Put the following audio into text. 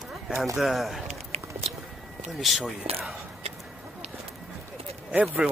And let me show you now. Everyone.